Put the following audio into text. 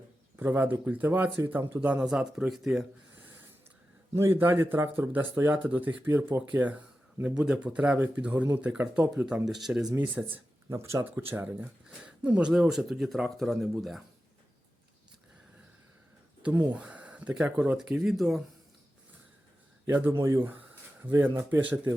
Проведу культивацію, там туди-назад пройти. Ну і далі трактор буде стояти до тих пір, поки не буде потреби підгорнути картоплю там десь через місяць на початку червня. Ну, можливо, вже тоді трактора не буде. Тому таке коротке відео. Я думаю, ви напишете.